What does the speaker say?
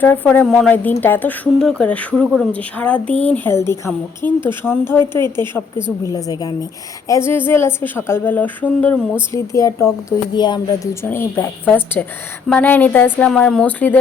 তারপরে মনে হয় দিনটা এত সুন্দর করে শুরু করুম যে সারাদিন হেলদি খামো, কিন্তু সন্ধ্যা হইতে হইতে সব কিছু ভুলে যায় আমি। অ্যাজ ইউজুয়াল আজকে সকালবেলা সুন্দর মুসলি দিয়া টক দই দিয়া আমরা দুজনেই ব্রেকফাস্ট বানায় নিতে আসলাম। আর মুসলিদের।